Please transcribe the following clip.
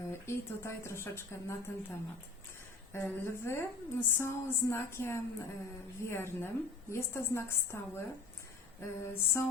I tutaj troszeczkę na ten temat. Lwy są znakiem wiernym, jest to znak stały. Są